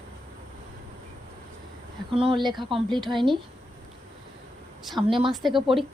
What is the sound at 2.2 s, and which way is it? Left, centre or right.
Speech, centre.